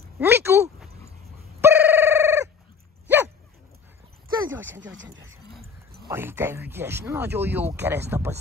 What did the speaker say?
Miku! Gyere gyorsan, gyorsan, gyorsan. Aj, de ügyes, nagyon jó keresztapa.